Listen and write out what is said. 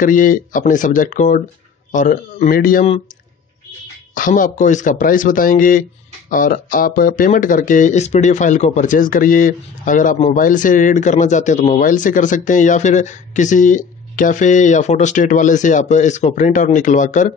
करिए अपने subject code और मीडियम। हम आपको इसका प्राइस बताएंगे और आप पेमेंट करके इस PDF file को परचेज़ करिए। अगर आप मोबाइल से रीड करना चाहते हैं तो मोबाइल से कर सकते हैं, या फिर किसी कैफ़े या फ़ोटो स्टेट वाले से आप इसको प्रिंट आउट निकलवा कर।